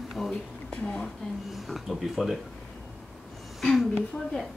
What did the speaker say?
A week, more 10 days. No, before that. Before that.